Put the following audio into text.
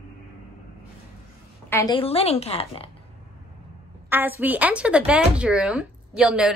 and a linen cabinet. As we enter the bedroom, you'll notice